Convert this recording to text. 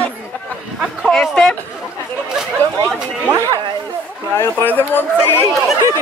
Este. Ay, otra vez de Monsi.